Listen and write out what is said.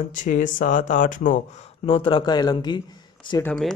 6 7 8 9, 9 तरह का Allen key set हमें।